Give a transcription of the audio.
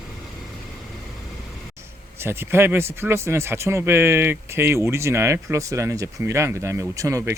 자, D5S 플러스는 4500K 오리지널 플러스라는 제품이랑 그 다음에 5500